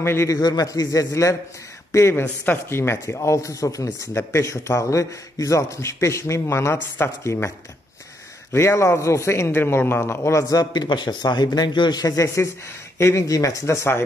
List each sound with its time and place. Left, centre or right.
0.0 s a man's voice: left
0.3 s a man's voice: left
1.9 s a man's voice: left
2.2 s a man's voice: left
4.1 s a man's voice: left
8.5 s a man's voice: left
10.5 s a man's voice: left
12.4 s a man's voice: left